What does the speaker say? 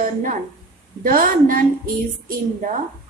Nun. The nun is in the.